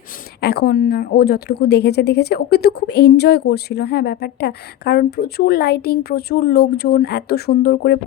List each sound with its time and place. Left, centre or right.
0.4 s speech: left